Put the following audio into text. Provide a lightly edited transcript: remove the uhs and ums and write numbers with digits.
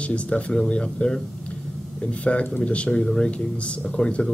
She's definitely up there. In fact, let me just show you the rankings according to the